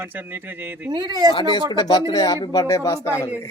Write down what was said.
నీట్గా చేయరు. నీట్గా చేస్తున్నాం కొడుకా, 9 నెలలు ఇప్పుడు birthday happy birthday Bhaskar. ఒక రూపాయి లేదు.